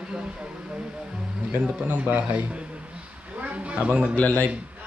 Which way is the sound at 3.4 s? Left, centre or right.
Right.